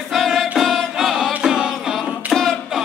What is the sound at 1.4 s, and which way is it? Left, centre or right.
Music, centre.